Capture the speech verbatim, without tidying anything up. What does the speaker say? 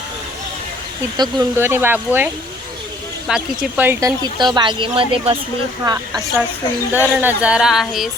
इथं गुंडू आणि बाबू आहे, बाकीची पलटण तिथं बागेमध्ये बसली. हा असा सुंदर नजारा आहे.